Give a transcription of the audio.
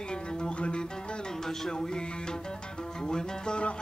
وخدتنا المشاوير وانطرح.